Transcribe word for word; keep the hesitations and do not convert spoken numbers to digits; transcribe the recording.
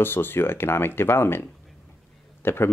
Socio-economic development. The